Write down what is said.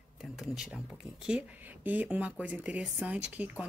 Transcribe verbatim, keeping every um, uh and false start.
Tentando tirar um pouquinho aqui. E uma coisa interessante que quando